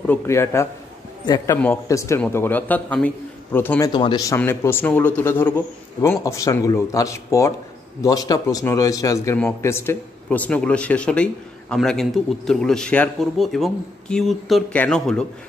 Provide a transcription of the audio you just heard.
প্রক্রিয়াটা একটা মক টেস্টের মতো করে, অর্থাৎ আমি প্রথমে তোমাদের সামনে প্রশ্নগুলো তুলে ধরবো এবং অপশানগুলো, তারপর 10টা প্রশ্ন রয়েছে আজকের মক টেস্টে। প্রশ্নগুলো শেষ হলেই আমরা কিন্তু উত্তরগুলো শেয়ার করব এবং কি উত্তর কেন হলো।